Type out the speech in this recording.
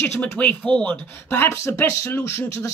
Legitimate way forward, perhaps the best solution to the